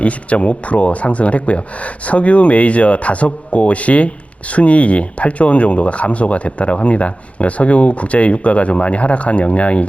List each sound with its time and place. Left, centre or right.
0.0 s speech: left